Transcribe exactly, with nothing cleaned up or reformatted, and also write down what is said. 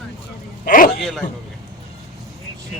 ये लाइन हो गया।